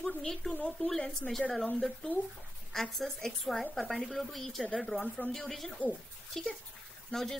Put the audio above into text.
Would need to know two lengths measured along the two axes xy perpendicular to each other drawn from the origin O. ठीक है। Now जो